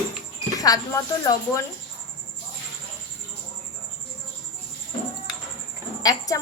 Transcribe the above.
স্বাদ মতো লবণ, 1 চামচ।